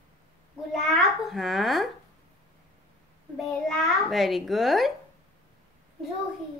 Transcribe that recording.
गुलाब. हाँ. बेला. Very good. Juhi.